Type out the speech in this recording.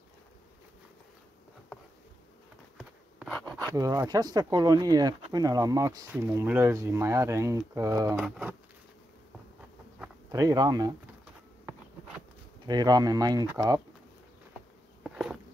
Această colonie până la maximum lăzii mai are încă 3 rame, 3 rame mai în cap.